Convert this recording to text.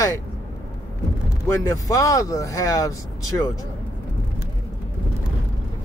When the father has children.